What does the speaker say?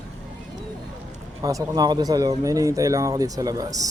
Pasok na ako doon sa loob. May hinihintay lang ako dito sa labas.